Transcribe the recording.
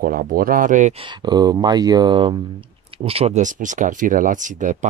Colaborare, mai ușor de spus că ar fi relații de